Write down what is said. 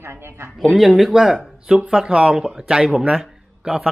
ค่ะเนี่ยค่ะ ผมยังนึกว่าซุปฟักทองใจผมนะ ก็เอาฟัก